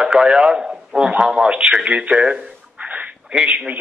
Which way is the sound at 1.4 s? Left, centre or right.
Right.